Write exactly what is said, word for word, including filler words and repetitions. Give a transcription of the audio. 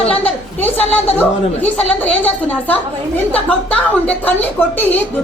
అందరూ టీచర్లందరూ టీచర్లందరూ ఏం చేస్తున్నారు సార్? ఇంత కొట్టా ఉంటే తన్ని కొట్టి.